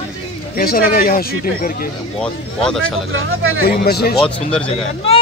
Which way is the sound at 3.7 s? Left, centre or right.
Left.